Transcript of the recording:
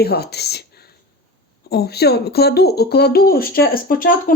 Зберігатись. О, все, кладу ще спочатку.